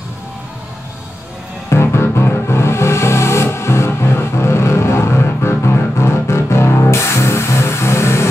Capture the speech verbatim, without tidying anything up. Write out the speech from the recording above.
(no speech)